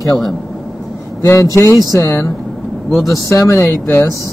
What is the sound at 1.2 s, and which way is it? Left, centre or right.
Speech, left.